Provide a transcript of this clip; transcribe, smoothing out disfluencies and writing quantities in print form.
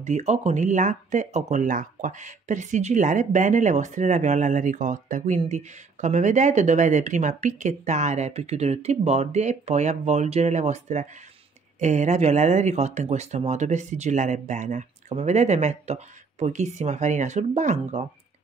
O con il latte o con l'acqua per sigillare bene le vostre raviola alla ricotta. Quindi, come vedete, dovete prima picchiettare per chiudere tutti i bordi e poi avvolgere le vostre raviola alla ricotta in questo modo per sigillare bene. Come vedete metto pochissima farina sul banco.